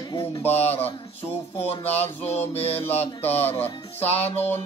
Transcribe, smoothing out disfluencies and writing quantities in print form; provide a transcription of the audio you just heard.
κουμπάρα, σου φωνάζω με λαχτάρα, σαν.